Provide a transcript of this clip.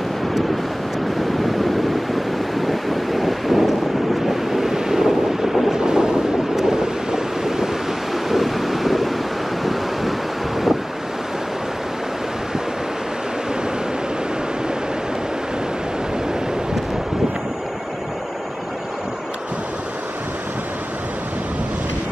(no speech)